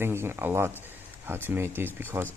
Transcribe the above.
Thinking a lot how to make this because